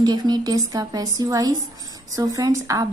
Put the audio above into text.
Indefinite tense का passive voice. So friends, आप।